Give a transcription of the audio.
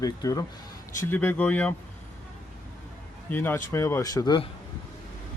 Bekliyorum. Çilli begonyam yeni açmaya başladı.